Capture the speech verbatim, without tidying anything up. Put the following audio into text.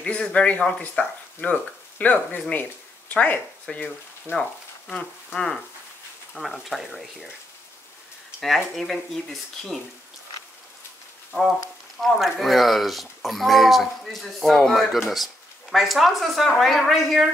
This is very healthy stuff. Look, look, this meat. Try it so you know. Mm, mm. I'm gonna try it right here. And I even eat the skin. Oh, oh my goodness. Yeah, it is amazing. Oh, this is so Oh my good. goodness. My salsas are right, right here.